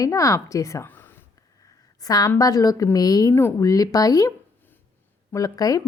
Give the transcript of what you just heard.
Of చేసాం. సాంబార్లోకి main ఉల్లిపాయ, ములక్కాయ.